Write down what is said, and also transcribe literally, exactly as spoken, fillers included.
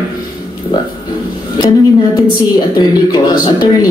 Diba? Tanungin natin si Attorney ko. Attorney.